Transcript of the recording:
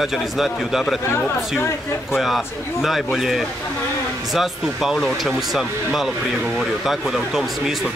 Građani znati odabrati opciju koja najbolje zastupa ono o čemu sam malo prije govorio. Tako da u tom smislu.